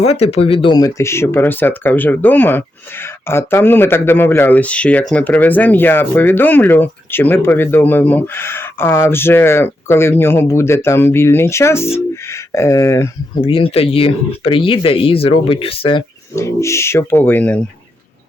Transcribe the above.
Повідомити, що поросятка вже вдома. А там, ну, ми так домовлялись, що як ми привеземо, я повідомлю, чи ми повідомимо. А вже коли в нього буде там вільний час, він тоді приїде і зробить все, що повинен.